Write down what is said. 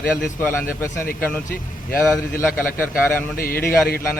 చర్యలు తీసుకోవాలని చెప్పేసి నేను ఇక్కడ నుంచి యాదాద్రి జిల్లా కలెక్టర్ కార్యాలయం నుండి ఈడీ గారికి ఇట్లా.